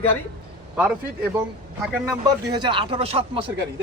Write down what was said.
গাড়ি 12 ফিট এবং ঢাকার নাম্বার, 2018, 7 মাসের গাড়ি।